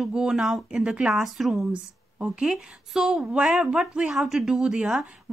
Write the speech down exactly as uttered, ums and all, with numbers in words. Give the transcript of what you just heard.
Go now in the classrooms. Okay, so where what we have to do there?